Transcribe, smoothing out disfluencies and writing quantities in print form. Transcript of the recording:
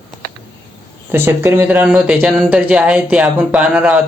तर शेतकरी मित्रांनो, त्याच्यानंतर जे आहे ते आपण पाहणार आहोत.